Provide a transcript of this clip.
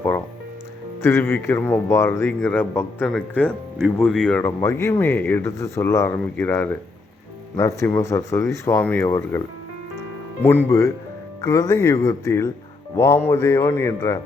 போகிறோம். திருவிக்கிரம பாரதிங்கிற பக்தனுக்கு விபூதியோட மகிமையை எடுத்து சொல்ல ஆரம்பிக்கிறாரு நரசிம்ம சரஸ்வதி சுவாமி அவர்கள். முன்பு கிருத யுகத்தில் வாமதேவன் என்ற